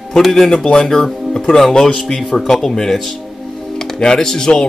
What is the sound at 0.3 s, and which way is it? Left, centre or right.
Speech, centre.